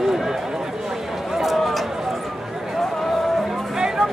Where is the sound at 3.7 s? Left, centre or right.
Right.